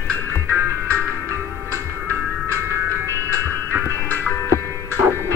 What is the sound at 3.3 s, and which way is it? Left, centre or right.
Music, right.